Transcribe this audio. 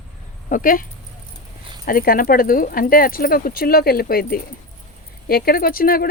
Okay, అది కనపడదు, అంటే యాక్చువల్గా కుచ్చుల్లోకి వెళ్ళిపోయింది. ఎక్కడికి వచ్చినా కూడా.